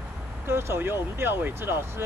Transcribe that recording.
歌手由我们廖伟志老师。